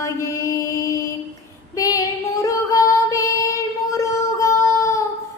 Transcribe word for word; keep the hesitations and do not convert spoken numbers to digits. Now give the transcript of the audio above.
வேல் முருகா வேல் முருகா.